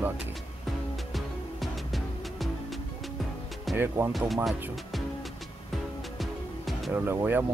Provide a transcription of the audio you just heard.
Aquí. Mire cuánto macho. Pero le voy a